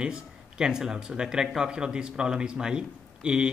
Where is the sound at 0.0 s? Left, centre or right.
Centre.